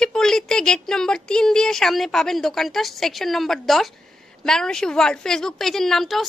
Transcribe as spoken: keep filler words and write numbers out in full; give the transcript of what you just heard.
পল্লীতে gate number তিন দিয়ে সামনে পাবেন দোকানটা, সেকশন নম্বর দশ, বেনারসি ওয়ার্ল্ড। ফেসবুক পেজের নামটাও।